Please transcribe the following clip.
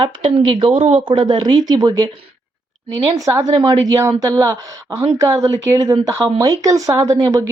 ಕ್ಯಾಪ್ಟನ್ಗೆ ಗೌರವ ಕೊಡದ ರೀತಿ ಬಗ್ಗೆ, ನೀನೇನು ಸಾಧನೆ ಮಾಡಿದ್ಯಾ ಅಂತೆಲ್ಲ ಅಹಂಕಾರದಲ್ಲಿ ಕೇಳಿದಂತಹ ಮೈಕಲ್ ಸಾಧನೆಯ ಬಗ್ಗೆ.